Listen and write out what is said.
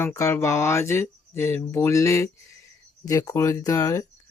কার বাবা আছে যে বললে যে করে দিতে পারে।